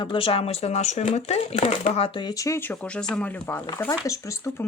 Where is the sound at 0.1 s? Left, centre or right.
Left.